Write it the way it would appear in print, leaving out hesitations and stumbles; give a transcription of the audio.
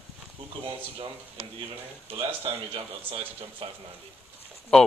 Huke wants to jump in the evening. The last time he jumped outside, he jumped 590. Oh.